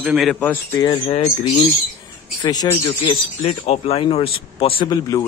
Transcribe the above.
मेरे पास पेयर है green Fisher जो कि स्प्लिट ऑफलाइन और पॉसिबल ब्लू।